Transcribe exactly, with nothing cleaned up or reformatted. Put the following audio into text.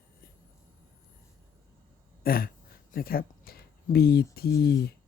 อ่ะนะครับ บี ที.